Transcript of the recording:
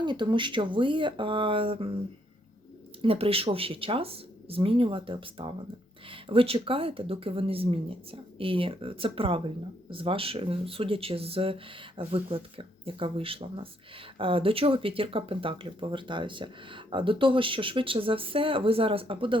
Тому що ви не прийшов ще час змінювати обставини. Ви чекаєте, доки вони зміняться. І це правильно, судячи з викладки, яка вийшла в нас. До чого п'ятірка пентаклів, повертаюся? До того, що швидше за все ви зараз або